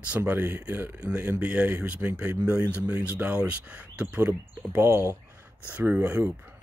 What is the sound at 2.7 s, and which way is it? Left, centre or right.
Speech, centre.